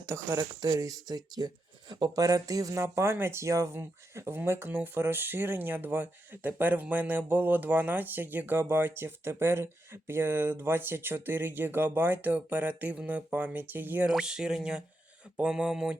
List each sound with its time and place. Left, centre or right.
0.0 s speech: right
0.3 s speech: right
0.8 s speech: right
2.8 s speech: right
14.1 s speech: centre